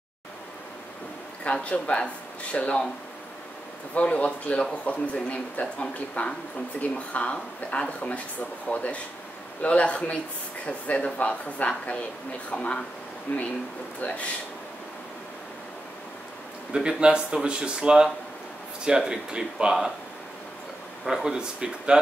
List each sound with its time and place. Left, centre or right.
1.4 s speech: left
3.9 s speech: left
14.0 s speech: left
16.7 s speech: centre
21.0 s speech: centre